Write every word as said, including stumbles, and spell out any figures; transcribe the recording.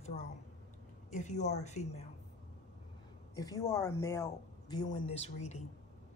Throne, if you are a female. If you are a male viewing this reading,